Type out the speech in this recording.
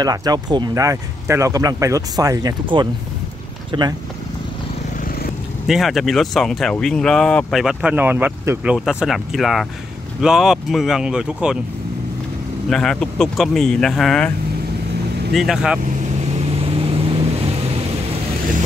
ลาดเจ้าพรมได้ แต่เรากำลังไปรถไฟไงทุกคน ใช่ไหม นี่ฮะจะมีรถสองแถววิ่งรอบไปวัดพระนอนวัดตึกโลตัสสนามกีฬา รอบเมืองเลยทุกคน นะฮะตุกๆก็มีนะฮะ นี่นะครับ